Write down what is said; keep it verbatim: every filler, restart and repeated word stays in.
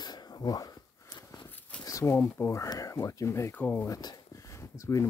Or swamp, or what you may call it. In Sweden.